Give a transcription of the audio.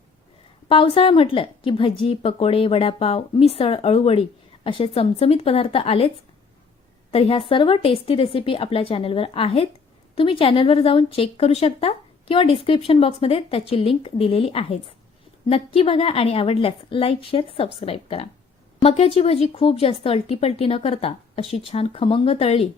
पावसाळा म्हटलं की भजी, पकोडे, वडापाव, मिसळ, अळूवडी असे चमचमीत पदार्थ आलेच. तर ह्या सर्व टेस्टी रेसिपी आपल्या चॅनलवर आहेत. तुम्ही चॅनलवर जाऊन चेक करू शकता किंवा डिस्क्रिप्शन बॉक्समध्ये त्याची लिंक दिलेली आहेच. नक्की बघा आणि आवडल्यास like, share, subscribe करा. मक्याची भजी खूप जास्त अलटीपलटी न करता अशी छान खमंग तळली.